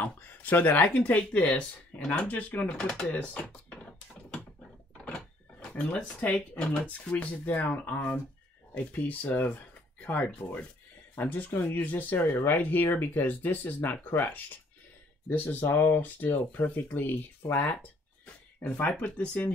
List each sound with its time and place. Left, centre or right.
0.0 s speech: left
3.2 s a sound: centre
4.9 s door: centre
6.3 s speech: centre